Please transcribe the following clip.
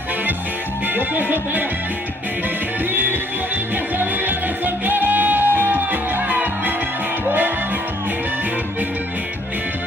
Yo soy soltero. ¡Y bonita se veía la soltera!